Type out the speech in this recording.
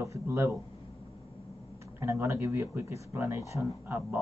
Level. And I'm gonna give you a quick explanation about.